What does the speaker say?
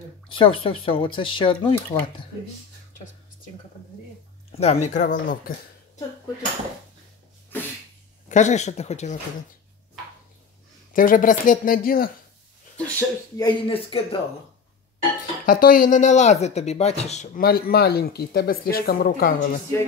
Все, все, все, оце ще одну і хватить. Сейчас быстренько подогреет. Да, микроволновка. Так, от. Кажи, що ти хотіла казати. Ти вже браслет наділа? Та що я її не скидала. А то і не налазить тобі, бачиш, маленький, тебе слишком рука велика. Я.